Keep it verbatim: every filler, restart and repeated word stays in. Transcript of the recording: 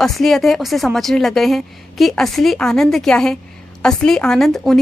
असलियत है उसे समझने लग गए हैं कि असली आनंद क्या है। असली आनंद उन्हीं।